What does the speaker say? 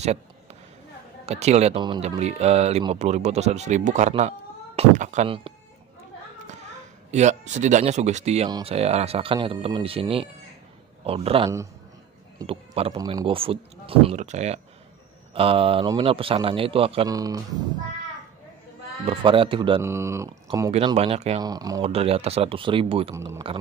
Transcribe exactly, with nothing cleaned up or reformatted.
Set kecil ya teman-teman, jam lima puluh ribu atau seratus ribu, karena akan ya setidaknya sugesti yang saya rasakan ya teman-teman di sini orderan untuk para pemain GoFood menurut saya uh, nominal pesanannya itu akan bervariatif dan kemungkinan banyak yang mengorder di atas seratus ribu teman-teman, karena.